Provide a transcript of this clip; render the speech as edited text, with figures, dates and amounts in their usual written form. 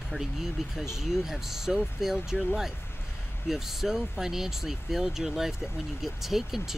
Departing you because you have so failed your life. You have so financially failed your life that when you get taken to